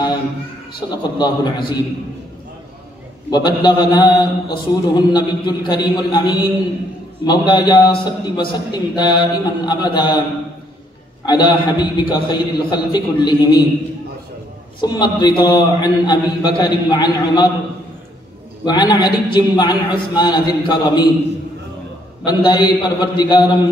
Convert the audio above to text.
صدق الله العظيم. وبلغنا رسوله النبي الكريم الأمين. مولاي صل وسلم دائما أبدا على حبيبك خير الخلق كلهم. ثم الرضا عن أبي بكر وعن عمر وعن علي وعن عثمان ذي الكرم. بندے پروردگارم۔